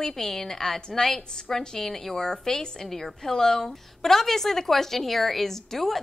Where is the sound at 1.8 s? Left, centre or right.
Centre.